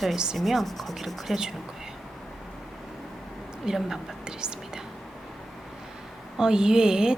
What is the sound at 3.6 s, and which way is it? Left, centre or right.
Speech, centre.